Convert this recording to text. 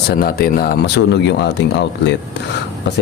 Natin na masunog yung ating outlet kasi.